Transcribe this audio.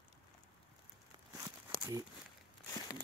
Et